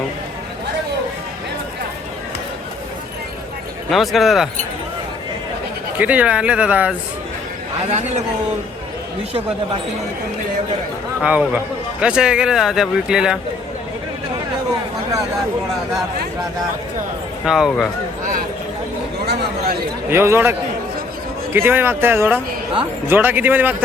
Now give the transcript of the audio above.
नमस्कार दादा, किती वेळा आणले दादा आज? आज आणले भाऊ 20 होते, बाकी नाही कोण नाही एवढं. हा हो का? कशा गेले दादा त्या विकलेल्या? 15,000, 16,000, 15,000. हा हो का? जोडा मागून आले. येऊ जोडा किती मध्ये मागताय जोडा? हा? जोडा किती मध्ये मागताय?